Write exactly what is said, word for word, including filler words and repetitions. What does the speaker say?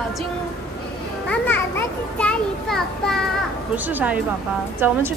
金。妈妈，那是鲨鱼宝宝。不是鲨鱼宝宝，走，我们去。